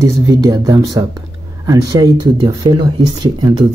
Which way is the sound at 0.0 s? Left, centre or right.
Centre.